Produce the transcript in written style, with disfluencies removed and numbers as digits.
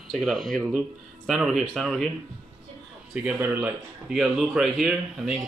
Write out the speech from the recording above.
Check it out. We get a loop. Stand over here. Stand over here. So you get better light. You got a loop right here, and then you can